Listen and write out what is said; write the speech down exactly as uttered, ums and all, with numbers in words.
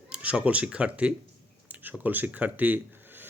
সকল শিক্ষার্থী সকল শিক্ষার্থী।